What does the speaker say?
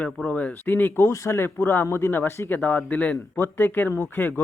প্রবেশ। তিনি কৌশলে পুরা মদিনাবাসীকে দাওয়াত দিলেন। প্রত্যেকের মুখে।